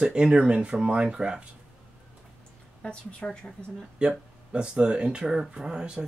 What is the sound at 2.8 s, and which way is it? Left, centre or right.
Speech, centre.